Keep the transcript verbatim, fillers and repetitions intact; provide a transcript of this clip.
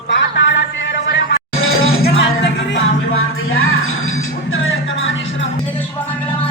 Patala ಸೇರುವರೆ Uttara Mahadeshwara. Shubhamangala.